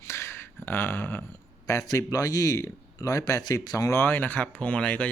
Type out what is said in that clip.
80 120 180 200 นะครับพวงมาลัยก็